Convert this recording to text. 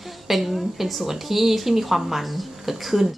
เป็นส่วนที่มีความมันเกิดขึ้น